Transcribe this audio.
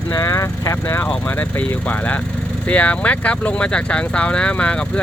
นะแคปนะออกมาได้ปีกว่าแล้ว เสี่ยแม็กครับลงมาจากฉะเชิงเทรานะมากับเพื่อน